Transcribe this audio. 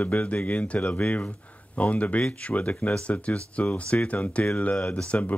The building in Tel Aviv on the beach where the Knesset used to sit until December.